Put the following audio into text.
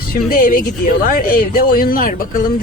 Şimdi eve gidiyorlar. Evde oyunlar. Bakalım.